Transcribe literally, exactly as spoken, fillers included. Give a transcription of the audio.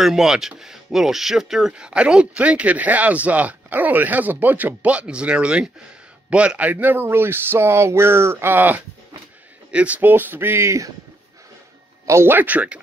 Much. Little shifter. I don't think it has, uh, I don't know, it has a bunch of buttons and everything, but I never really saw where uh, it's supposed to be electric.